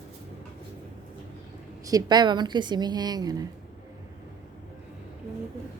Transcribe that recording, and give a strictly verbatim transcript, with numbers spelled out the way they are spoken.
คิดไปว่ามันคือสิมีแฮงอะนะ มัน